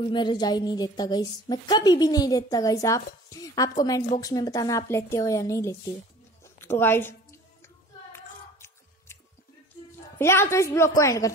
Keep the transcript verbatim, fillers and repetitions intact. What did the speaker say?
मैं रजाई नहीं लेता गाइस, मैं कभी भी नहीं लेता गाइस। आप आप कमेंट बॉक्स में बताना आप लेते हो या नहीं लेते हो। तो गाइस फिलहाल तो इस ब्लॉग को एंड करते।